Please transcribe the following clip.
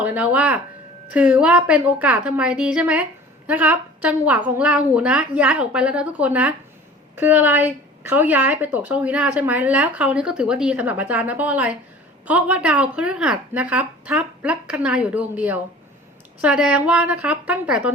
เลยนะว่า ถือว่าเป็นโอกาสทำไมดีใช่ไหมนะครับ จังหวะของราหูนะ ย้ายออกไปแล้วนะทุกคนนะ คืออะไรเขาย้ายไปตกช่องวินาศใช่ไหมแล้วคราวนี้ก็ถือว่าดีสำหรับอาจารย์นะเพราะอะไร เพราะว่าดาวพฤหัสนะครับ ทับลัคนาอยู่ดวงเดียว แสดงว่านะครับตั้งแต่ตอน